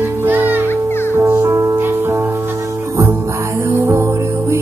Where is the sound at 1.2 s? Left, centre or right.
Right.